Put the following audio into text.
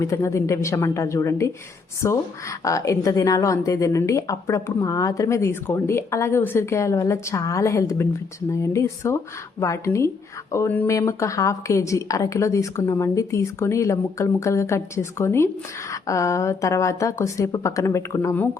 మితంగా తింటే విషం అంటారు చూడండి. సో ఎంత తినాలో అంతే తినండి, అప్పుడప్పుడు మాత్రమే తీసుకోండి. అలాగే ఉసిరికాయల వల్ల చాలా హెల్త్ బెనిఫిట్స్ ఉన్నాయండి. సో వాటిని మేము ఒక హాఫ్ కేజీ అరకిలో తీసుకున్నామండి. తీసుకొని ఇలా ముక్కలు ముక్కలుగా కట్ చేసుకొని తర్వాత కొద్దిసేపు పక్కన పెట్టుకున్నాము.